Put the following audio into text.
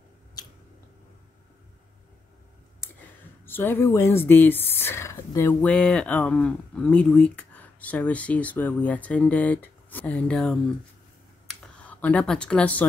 So every Wednesdays there were midweek services where we attended, and on that particular Sunday.